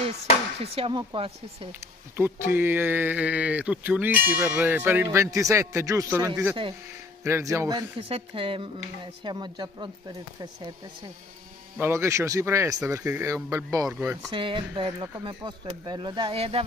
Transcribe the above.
Sì, ci siamo quasi, sì. Tutti uniti per il 27, giusto? Sì, il 27? Sì. Realizziamo. Il 27 siamo già pronti per il presepe, sì. La location si presta perché è un bel borgo, ecco. Sì, è bello, come posto è bello. Dai, è da